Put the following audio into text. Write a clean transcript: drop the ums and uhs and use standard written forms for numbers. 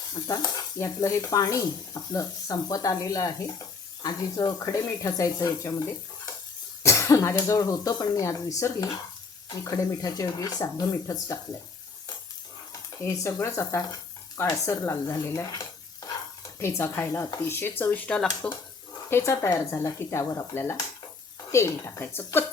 आता यातलं हे पाणी आपलं संपत आलेलं आहे. आधीचं खडे मीठ असायचं याच्यामध्ये, माझ्याजवळ होतं पण मी आज विसरली. मी खडे मिठाच्या ऐवजी साधं मीठच टाकलं आहे. हे सगळंच आता काळसर लाल झालेलं आहे. ठेचा खायला अतिशय चविष्ट लागतो. ठेचा तयार झाला की त्यावर आपल्याला तेल टाकायचं. कच्चं.